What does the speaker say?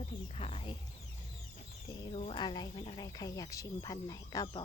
ถึงขาย จะรู้อะไรมันอะไรใครอยากชิมพันธุ์ไหนก็บอก